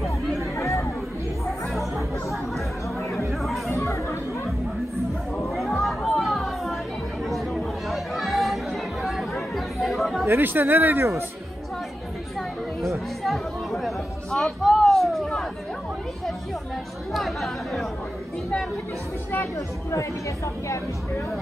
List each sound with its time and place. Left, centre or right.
0.4 s chatter: left
1.4 s chatter: centre
3.3 s music: centre
3.7 s chatter: left
5.4 s children playing: centre
7.2 s chatter: centre
10.2 s speech: right
13.2 s chatter: centre
17.1 s chatter: centre